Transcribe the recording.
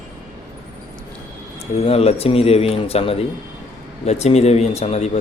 இதுதான் லட்சுமி தேவியின் சன்னதி. லட்சுமி தேவியின் சன்னதி.